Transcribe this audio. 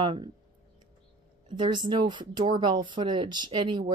There's no doorbell footage anywhere.